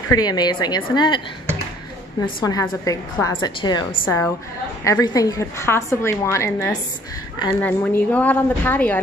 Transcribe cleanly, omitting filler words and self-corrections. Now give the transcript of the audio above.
Pretty amazing, isn't it? And this one has a big closet too. So everything you could possibly want in this. And then when you go out on the patio, I